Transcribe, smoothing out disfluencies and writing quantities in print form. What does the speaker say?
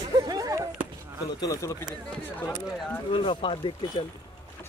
चलो चलो चलो पीछे चलो। रफात देख के चल।